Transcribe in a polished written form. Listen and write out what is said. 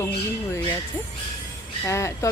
রঙিন হয়ে গেছে। তবে।